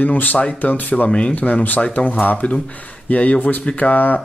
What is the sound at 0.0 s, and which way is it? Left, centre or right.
Speech, left.